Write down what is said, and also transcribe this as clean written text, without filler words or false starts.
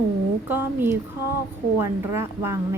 หมูก็มีข้อควรระวัง